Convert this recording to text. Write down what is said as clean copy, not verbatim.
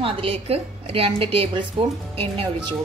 അതിലേക്ക് 2 table spoon എണ്ണ ഒഴിച്ചു.